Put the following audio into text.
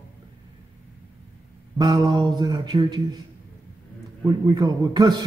bylaws in our churches. We call it.